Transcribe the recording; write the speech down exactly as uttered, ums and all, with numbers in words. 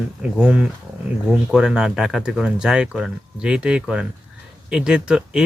গুম গুম করেন আর ডাকাতি করেন, যাই করেন, যেইটাই করেন, এটা তো।